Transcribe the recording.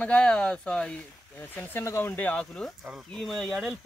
చిన్న చిన్నగా ఉండే ఆకులు ఈ ఎడల్పు.